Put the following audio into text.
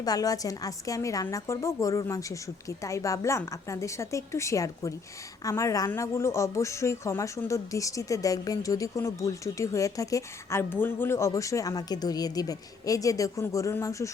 ভালো আছেন। আজকে আমি রান্না করব গরুর মাংসের শুটকি, তাই ভাবলাম আপনাদের সাথে একটু শেয়ার করি। আমার রান্নাগুলো অবশ্যই ক্ষমা সুন্দর দৃষ্টিতে দেখবেন, যদি কোনো ভুল ত্রুটি হয়ে থাকে আর ভুলগুলো অবশ্যই আমাকে ধরিয়ে দিবেন। এই যে দেখুন গরুর মাংস।